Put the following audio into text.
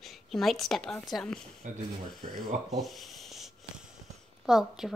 You might step on some. That didn't work very well. Well, you're